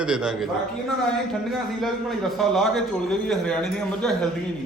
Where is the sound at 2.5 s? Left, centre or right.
Centre.